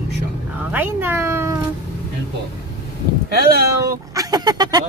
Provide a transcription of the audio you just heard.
Siya. Okay na. Yan po. Hello!